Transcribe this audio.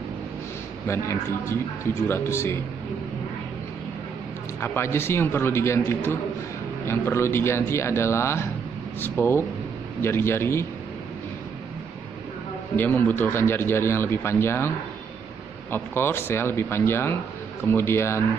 Ban MTG 700C. Apa aja sih yang perlu diganti tuh? Yang perlu diganti adalah spoke, jari-jari. Dia membutuhkan jari-jari yang lebih panjang, of course ya, lebih panjang. Kemudian